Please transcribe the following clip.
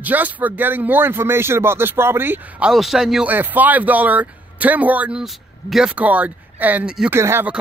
Just for getting more information about this property, I will send you a $5 Tim Hortons gift card, and you can have a cup.